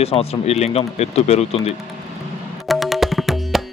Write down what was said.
సంవత్సరం ఈ లింగం ఎత్తు పెరుగుతుంది.